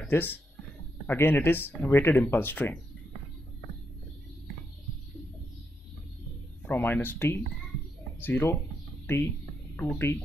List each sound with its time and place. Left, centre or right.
0.1 s speech: left
6.6 s speech: left